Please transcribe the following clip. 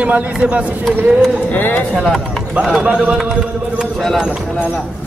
Nimalize basi shehe. Shalala. Bado bado bado bado bado bado. Shalala shalala.